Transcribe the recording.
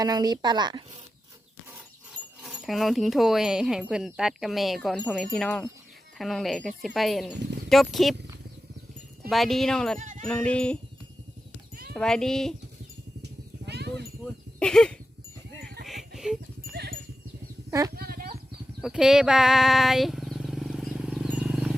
น้องดีปะละ ทางน้องทิ้งโทยให้เพิ่นตัดกับแม่ก่อนพ่อแม่พี่น้อง ทางน้องแหล่ก็สิไปจบคลิป สบายดีน้องละน้องดี สบายดี พูนพูน โอเคบาย